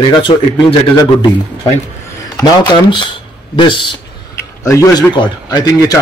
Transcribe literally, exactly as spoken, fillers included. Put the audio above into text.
So it means it is a good deal. Fine. Now comes this U S B cord. I think ये।